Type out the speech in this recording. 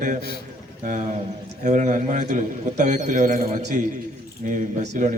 ఎవరైనా అనుమానితులు, కొత్త వ్యక్తులు ఎవరైనా వచ్చి మీ బస్సులో.